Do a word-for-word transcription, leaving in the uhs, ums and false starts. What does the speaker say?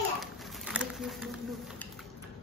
Look, look, look, look.